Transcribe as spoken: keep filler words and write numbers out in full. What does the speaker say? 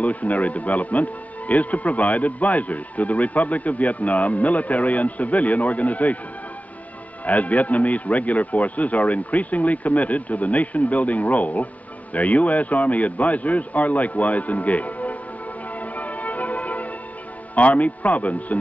Revolutionary development is to provide advisors to the Republic of Vietnam military and civilian organizations. As Vietnamese regular forces are increasingly committed to the nation-building role, their U S Army advisors are likewise engaged. Army Province and